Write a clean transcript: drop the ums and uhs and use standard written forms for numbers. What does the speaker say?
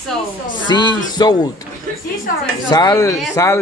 Sea salt. Sal.